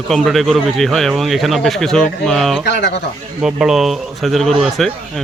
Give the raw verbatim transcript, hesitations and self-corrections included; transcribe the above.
কম রেটে গরু বিক্রি হয় এবং এখানে বেশ কিছু আহ, ব- বড় সাইজের গরু আছে।